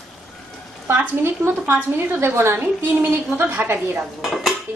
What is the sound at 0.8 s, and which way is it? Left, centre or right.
A woman's voice, right.